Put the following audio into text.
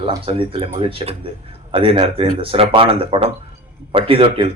எல்லாம் சந்தித்ததில் மகிழ்ச்சி அடைந்து, அதே நேரத்தில் இந்த சிறப்பான இந்த படம் பட்டி தொட்டியில்.